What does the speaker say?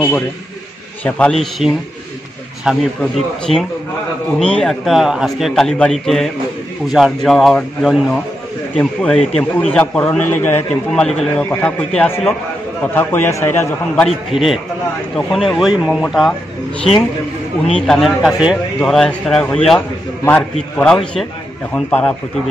নগরে শেফালি সিং, স্বামী প্রদীপ সিং, উনি একটা আজকে কালীবাড়িতে পূজার যাওয়ার জন্য টেম্পু রিজার্ভ করানোর লেগে টেম্পু মালিকের লগে কথা কইতে আসলো। কথা কইয়া সাইরা যখন বাড়ি ফিরে তখন ওই মমতা সিং উনি তানের কাছে ধরা হেস্তরা হইয়া মারপিট করা হয়েছে। এখন পাড়া প্রতিবেশী।